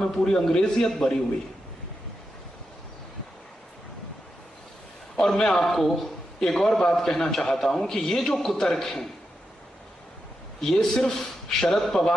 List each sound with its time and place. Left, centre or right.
0.0 s a man's voice: centre
5.1 s a man's voice: centre
5.6 s a man's voice: centre
10.6 s a man's voice: centre